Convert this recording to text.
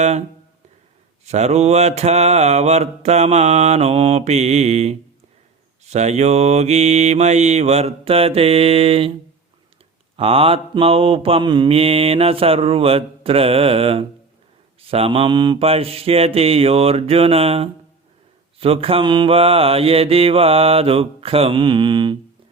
सर्वथा वर्तमानोऽपि स योगी मयि वर्तते। आत्मौपम्येन सर्वत्र समं पश्यति योऽर्जुन। सुखं वा यदि वा दुःखं।